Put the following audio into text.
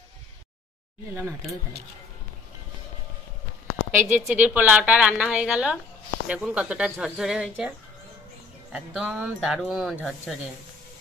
এই যে চিড়ির পোলাওটা রান্না হয়ে গেল, দেখুন কতটা ঝরঝরে হয়েছে, একদম দারুণ ঝরঝরে।